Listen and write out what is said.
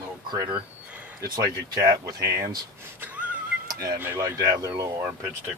Little critter. It's like a cat with hands, and they like to have their little armpits tickled.